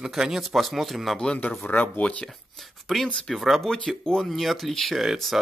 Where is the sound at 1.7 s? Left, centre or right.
Left.